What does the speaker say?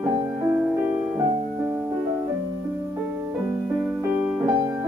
(no speech)